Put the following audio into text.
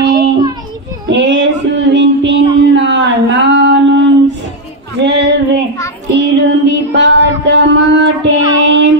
இயேசுவின் பின்னால் நானும் செல்வேன், திரும்பி பார்க்க மாட்டேன்.